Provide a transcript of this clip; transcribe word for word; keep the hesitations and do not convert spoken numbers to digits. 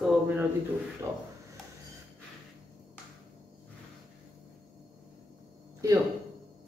Meno di tutto. Io.